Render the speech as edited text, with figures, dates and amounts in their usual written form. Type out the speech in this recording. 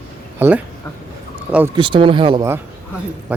ভালনে? এটা উৎকৃষ্ট মানৰ সেৱা ল'বা।